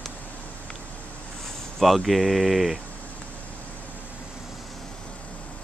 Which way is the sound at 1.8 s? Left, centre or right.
Centre.